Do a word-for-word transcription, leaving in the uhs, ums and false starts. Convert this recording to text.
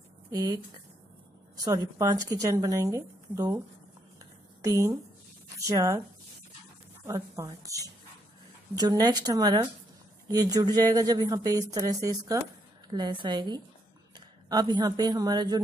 एक सॉरी पांच की चैन बनाएंगे, दो तीन चार और पांच। जो नेक्स्ट हमारा ये जुड़ जाएगा जब यहाँ पे इस तरह से इसका लेस आएगी। अब यहाँ पे हमारा जो।